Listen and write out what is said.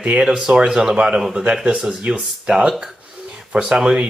The Eight of Swords on the bottom of the deck, this is you stuck. For some of you,